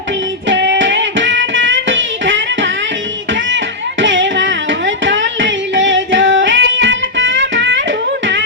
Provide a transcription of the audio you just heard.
છે. કાનાની ઘરવાળી છે, લેવા હોય તો લઈ લેજો. એ અલકા મારું.